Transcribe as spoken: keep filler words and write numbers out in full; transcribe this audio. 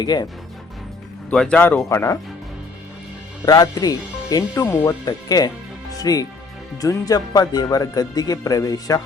ಧ್ವಜಾರೋಹಣ, ರಾತ್ರಿ ಎಂಟು ಮೂವತ್ತಕ್ಕೆ ಶ್ರೀ ಜುಂಜಪ್ಪ ದೇವರ ಗದ್ದಿಗೆ ಪ್ರವೇಶ.